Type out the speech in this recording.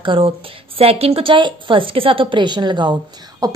करो, सेकंड को चाहे फर्स्ट के साथ ऑपरेशन लगाओ।